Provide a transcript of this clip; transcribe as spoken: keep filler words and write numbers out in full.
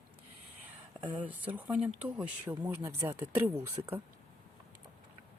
З урахуванням того, що можна взяти три вусика.